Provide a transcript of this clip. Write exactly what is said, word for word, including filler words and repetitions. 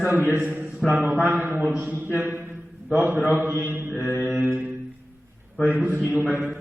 Jest z planowanym łącznikiem do drogi yy, wojewódzkiej numer.